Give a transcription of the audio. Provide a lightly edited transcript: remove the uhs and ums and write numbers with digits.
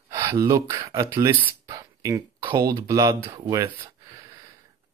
Look at Lisp in Cold Blood with.